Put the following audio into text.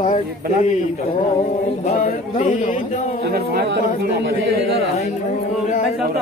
भक्ति को भक्ति दो।